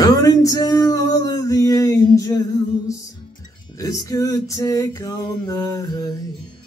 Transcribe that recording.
Run and tell all of the angels this could take all night.